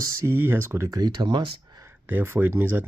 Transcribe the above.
C has got a greater mass, therefore it means that